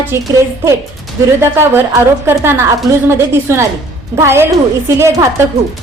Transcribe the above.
Craze थेट विरोधकावर आरोप करताना अकलूजमध्ये दिसून आली. घायल हूँ इसलिए घातक हूँ.